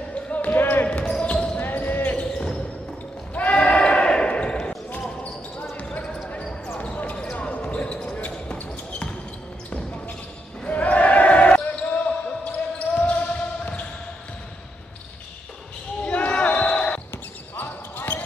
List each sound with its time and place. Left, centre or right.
0.1 s basketball bounce: left
0.8 s basketball bounce: centre
1.6 s basketball bounce: left
2.3 s basketball bounce: centre
3.3 s basketball bounce: left
5.9 s basketball bounce: centre
16.1 s basketball bounce: left
17.6 s basketball bounce: left